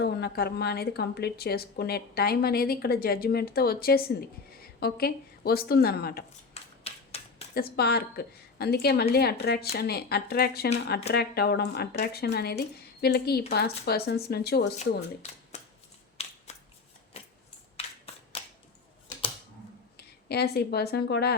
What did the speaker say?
ఉన్న కర్మ అనేది కంప్లీట్ చేసుకునే టైం అనేది ఇక్కడ జడ్జిమెంట్తో వచ్చేసింది. ఓకే, వస్తుందన్నమాట. The spark. అందుకే మళ్ళీ అట్రాక్షన్, అట్రాక్ట్ అవ్వడం, అట్రాక్షన్ అనేది వీళ్ళకి ఈ పాస్ట్ పర్సన్స్ నుంచి వస్తూ ఉంది. ఎస్, ఈ పర్సన్ కూడా.